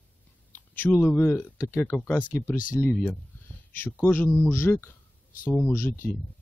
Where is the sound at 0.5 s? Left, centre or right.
Left.